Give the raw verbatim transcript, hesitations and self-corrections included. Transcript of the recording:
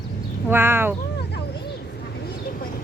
Wow.